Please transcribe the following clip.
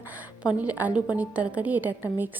পনির আলু পনির তরকারি, এটা একটা মিক্স।